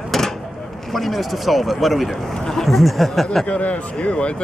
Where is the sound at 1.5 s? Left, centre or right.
Centre.